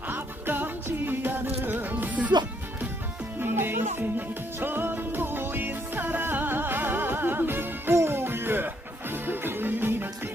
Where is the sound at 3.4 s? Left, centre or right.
Right.